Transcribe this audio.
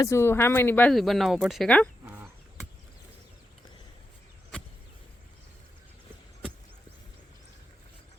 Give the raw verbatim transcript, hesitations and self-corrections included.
બાજુ સામેની બાજુ બનાવવો પડશે કા? હા.